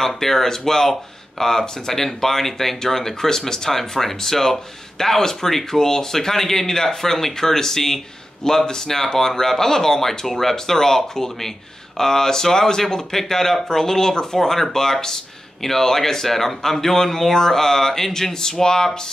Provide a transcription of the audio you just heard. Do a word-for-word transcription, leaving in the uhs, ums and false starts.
There as well, uh, since I didn't buy anything during the Christmas time frame. So that was pretty cool. So it kind of gave me that friendly courtesy. Love the Snap-on rep. I love all my tool reps. They're all cool to me. Uh, so I was able to pick that up for a little over four hundred bucks. You know, like I said, I'm, I'm doing more uh, engine swaps.